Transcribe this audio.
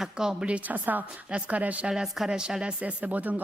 닫고 물리쳐서 라스카라샤 라스카라샤 라세스 모든.